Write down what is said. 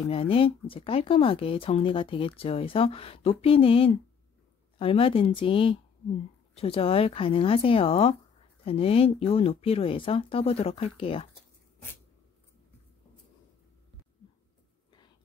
되면은 이제 깔끔하게 정리가 되겠죠. 그래서 높이는 얼마든지 조절 가능하세요. 저는 요 높이로 해서 떠보도록 할게요.